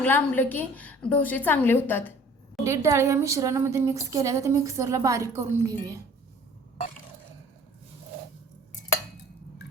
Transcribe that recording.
आंबलं की डोसे चांगले होतात. उडीद डाळ या मिश्रणामध्ये मिक्स केल्या तर ते मिक्सरला बारीक करून घेऊया.